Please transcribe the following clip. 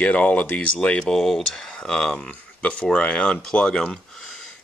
Get all of these labeled before I unplug them.